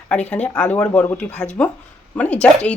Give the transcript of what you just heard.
আর এখানে আলু আর বরবটি ভাজবো, মানে জাস্ট এই।